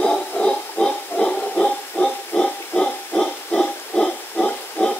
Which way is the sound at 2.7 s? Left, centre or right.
Centre.